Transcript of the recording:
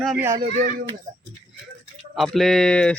आम्ही आलो, देव येऊन. आपले.